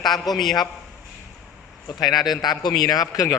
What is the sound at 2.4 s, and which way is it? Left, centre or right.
Speech, left.